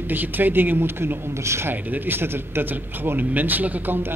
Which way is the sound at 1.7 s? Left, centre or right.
Right.